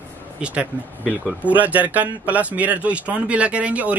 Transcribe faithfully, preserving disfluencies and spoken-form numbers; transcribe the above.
इस टाइप में बिल्कुल पूरा zircon plus mirror जो स्टोन भी लगे रहेंगे और।